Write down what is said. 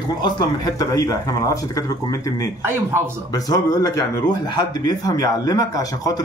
تكون أصلا من حتة بعيدة، إحنا ما نعرفش انت كاتب ال comment منين، اي محافظة. بس هو بيقول لك يعني روح لحد بيفهم يعلمك عشان خاطر.